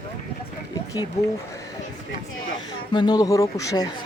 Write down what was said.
Який був минулого року ще.